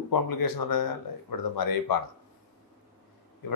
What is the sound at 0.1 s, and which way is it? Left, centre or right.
Speech, left.